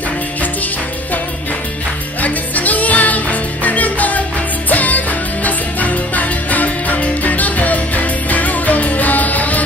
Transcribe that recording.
Just a shame for me. I can see the world in your eyes tearing us apart, my love. How can I help if you don't want?